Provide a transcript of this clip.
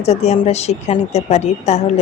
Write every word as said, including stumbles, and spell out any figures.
যদি আমরা শিক্ষা নিতে পারি তাহলে।